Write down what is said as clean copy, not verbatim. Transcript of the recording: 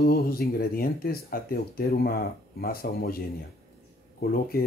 Todos os ingredientes até obter uma massa homogênea. Coloque